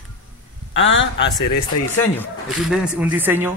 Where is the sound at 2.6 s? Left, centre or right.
Centre.